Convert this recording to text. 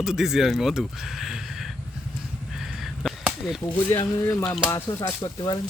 মধু দিছি আমি, মধু। এই পুকুরে আপনি মাছও চাষ করতে পারেন।